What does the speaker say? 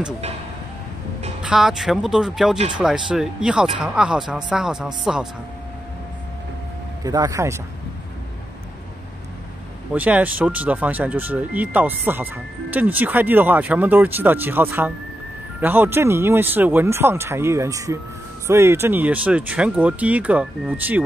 筑，它全部都是标记出来是1号仓、2号仓、3号仓、4号仓。给大家看一下，我现在手指的方向就是1到4号仓。这里寄快递的话，全部都是寄到几号仓。然后这里因为是文创产业园区，所以这里也是全国第一个5G。